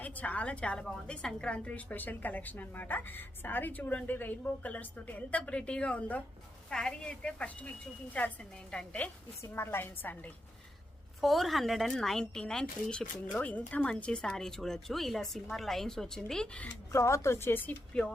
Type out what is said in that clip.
చాలా చాలా బాగుంది. సంక్రాంతి స్పెషల్ కలెక్షన్ అనమాట. శారీ చూడండి, రెయిన్బో కలర్స్ తోటి ఎంత ప్రిటీగా ఉందో. శారీ అయితే ఫస్ట్ మీకు చూపించాల్సింది ఏంటంటే ఈ సిమ్మర్ లైన్స్ అండి. 499 ఫ్రీ షిప్పింగ్లో ఇంత మంచి శారీ చూడొచ్చు. ఇలా సిమ్మర్ లైన్స్ వచ్చింది. క్లాత్ వచ్చేసి ప్యూర్.